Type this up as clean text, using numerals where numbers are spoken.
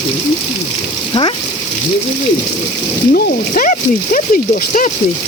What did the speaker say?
Га? Ну, теплий, теплий дощ, теплий.